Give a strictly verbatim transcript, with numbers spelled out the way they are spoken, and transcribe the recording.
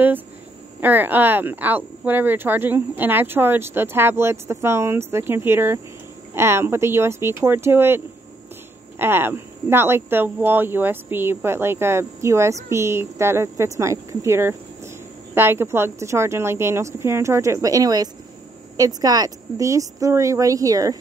Or um, out whatever you're charging. And I've charged the tablets, the phones, the computer, um, with a U S B cord to it. Um, not like the wall U S B, but like a U S B that it fits my computer that I could plug to charge in, like Daniel's computer and charge it. But anyways, it's got these three right here.